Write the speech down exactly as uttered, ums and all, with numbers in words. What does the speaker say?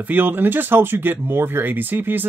Field, and it just helps you get more of your A B C pieces.